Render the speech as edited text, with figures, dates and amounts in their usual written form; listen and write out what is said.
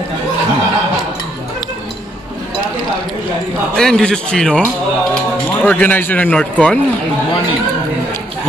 And this is Chino, organizer ng NorthCon. Good morning.